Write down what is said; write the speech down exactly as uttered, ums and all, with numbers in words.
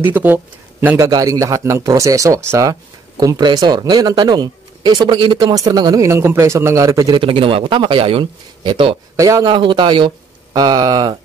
Dito po nanggagaling lahat ng proseso sa compressor. Ngayon ang tanong, eh sobrang init ka master ng ano eh, ng compressor ng uh, refrigerator na ginawa ko. Tama kaya yun? Ito. Kaya nga ho tayo uh,